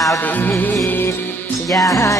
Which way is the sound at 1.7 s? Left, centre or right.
Left.